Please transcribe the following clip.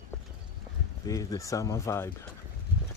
This is the summer vibe.